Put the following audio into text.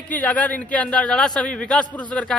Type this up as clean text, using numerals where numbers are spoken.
कि अगर इनके अंदर जरा सा भी विकास पुरुष अगर।